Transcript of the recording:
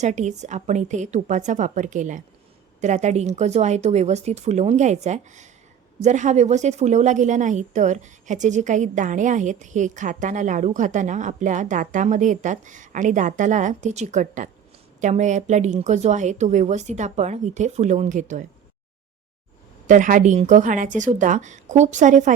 साठीच आपण इथे तुपाचा वापर केला आहे. तर आता डिंक जो आहे तो व्यवस्थित फुलवून घ्यायचा आहे. जर हा व्यवस्थित फुलवला गेला नाही तर ह्याचे जे काही दाणे आहेत हे खाताना, लाडू खाताना आपल्या दातामध्ये येतात आणि दाताला ते चिकटतात. त्यामुळे आपला डिंक जो आहे तो व्यवस्थित आपण इथे फुलवून घेतोय. तर हा डिंक खाण्याचे सुद्धा खूप सारे फायदे.